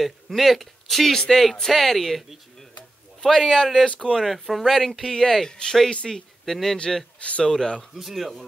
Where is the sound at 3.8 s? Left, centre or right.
Left.